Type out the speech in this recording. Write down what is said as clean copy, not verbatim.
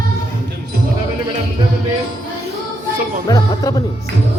Madam, ಹತ್ರ ಬನ್ನಿ.